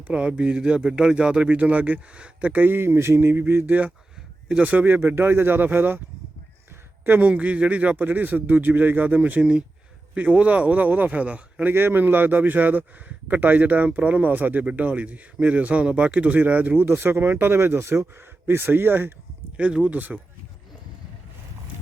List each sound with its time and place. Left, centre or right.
0.1 s speech: centre
7.0 s speech: right
11.7 s speech: right
19.5 s speech: centre